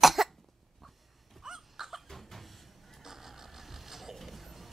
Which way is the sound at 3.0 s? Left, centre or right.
Centre.